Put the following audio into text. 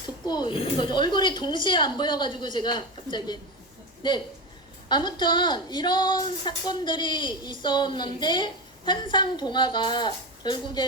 듣고 있는 거죠. 얼굴이 동시에 안 보여가지고 제가 갑자기. 네. 아무튼 이런 사건들이 있었는데 환상동화가 결국에.